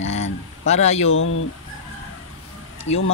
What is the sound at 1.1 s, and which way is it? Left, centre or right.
Speech, left.